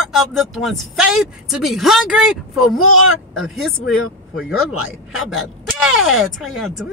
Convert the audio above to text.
Uplift one's faith, to be hungry for more of His will for your life. How about that? How y'all doing?